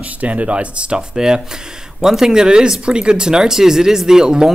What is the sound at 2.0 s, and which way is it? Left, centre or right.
Speech, centre.